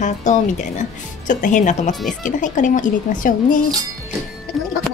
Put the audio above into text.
ハートみたいな、ちょっと変なトマトですけど、はい、これも入れましょうね。